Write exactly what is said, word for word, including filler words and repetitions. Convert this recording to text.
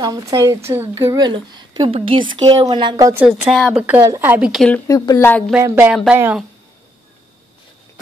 I'ma tell you to a gorilla. People get scared when I go to the town because I be killing people like bam, bam, bam.